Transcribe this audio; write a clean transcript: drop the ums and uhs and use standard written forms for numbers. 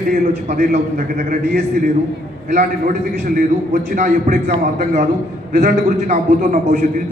DL వచ్చి 10 ఏళ్ళు అవుతుంది దగ్గర దగ్గర. డిఎస్సి లేదు, ఎలాంటి నోటిఫికేషన్ లేదు, వచ్చినా ఎప్పుడు ఎగ్జామ్ అర్థం కాదు, రిజల్ట్ గురించి నా భూతో నా భవిష్యత్తు.